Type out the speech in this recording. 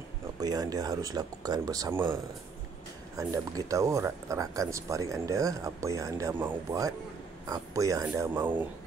Apa yang anda harus lakukan bersama. Anda beritahu rakan sparring anda apa yang anda mahu buat, apa yang anda mahu.